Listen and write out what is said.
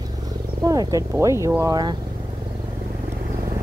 What a good boy you are.